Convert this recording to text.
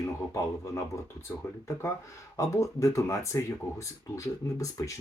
Палива на борту цього літака або детонація якогось дуже небезпечного.